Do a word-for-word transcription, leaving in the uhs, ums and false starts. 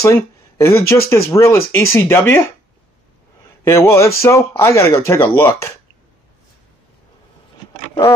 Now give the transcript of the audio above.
Is it just as real as E C W? Yeah, well, if so, I gotta go take a look.